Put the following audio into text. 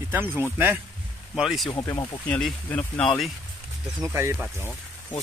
E tamo junto, né? Bora ali, se eu romper mais um pouquinho ali, ver no final ali. Deixa eu não cair, patrão.